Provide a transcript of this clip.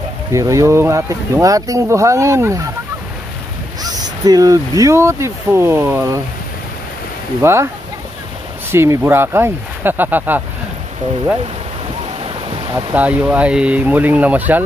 Pero yung ating buhangin, still beautiful. Diba? Semi Boracay. Alright. At tayo ay muling namasyal.